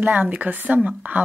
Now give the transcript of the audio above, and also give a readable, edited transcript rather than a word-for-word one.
Land because somehow.